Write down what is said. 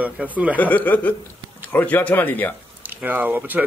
开瘦了。好好吃吗，丽丽？哎呀，我不吃。